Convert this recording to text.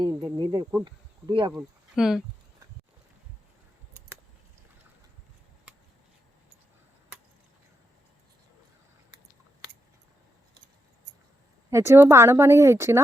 कुठूया आपण. ह्याची मग पानं पाणी घ्यायची ना?